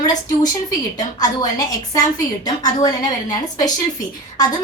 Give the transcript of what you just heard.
നമ്മുടെ tuition fee കിട്ടും, അതുപോലെ തന്നെ എക്സാം ഫീ കിട്ടും, അതുപോലെ തന്നെ വരുന്നതാണ് സ്പെഷ്യൽ ഫീ. അത്.